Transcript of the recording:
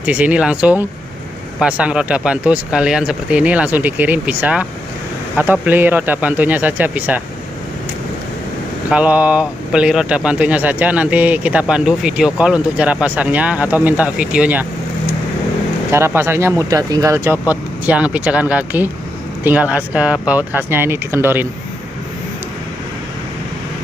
Di sini langsung pasang roda bantu sekalian seperti ini, langsung dikirim bisa, atau beli roda bantunya saja bisa. Kalau beli roda bantunya saja nanti kita pandu video call untuk cara pasangnya atau minta videonya. Cara pasangnya mudah, tinggal copot yang pijakan kaki, tinggal baut asnya ini dikendorin.